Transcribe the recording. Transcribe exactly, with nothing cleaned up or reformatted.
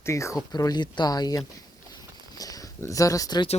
Тихо пролітає. Зараз третя.